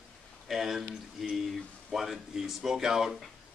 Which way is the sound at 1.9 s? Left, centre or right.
Centre.